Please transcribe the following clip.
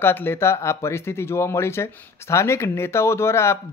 લેતા આ પરિસ્થિતિ જોવા મળી છે. સ્થાનિક નેતાઓ દ્વારા આ